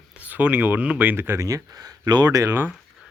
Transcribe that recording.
So நீங்கள் ஒன்றும் பயந்துக்காதீங்க. Load எல்லாம்.